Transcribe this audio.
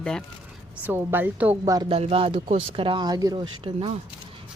So ಬಲ್ತೋಗ್ಬಾರ್ದಲ್ವ, ಅದಕ್ಕೋಸ್ಕರ ಆಗಿರೋ ಅಷ್ಟನ್ನು.